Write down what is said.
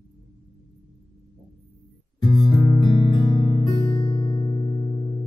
(no speech)